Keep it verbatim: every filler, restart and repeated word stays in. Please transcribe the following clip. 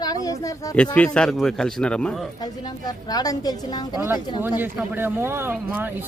SP sir పోయి కలిసినారమ్మా? కలిసినాం sir, fraud అని తెలిసినాకనే కలిసినాం. Phone చేసినప్పుడేమో మా.